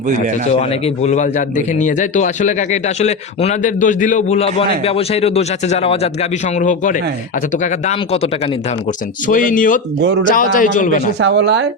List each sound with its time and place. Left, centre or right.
0.6 s a man's voice: left
11.2 s a woman's voice: right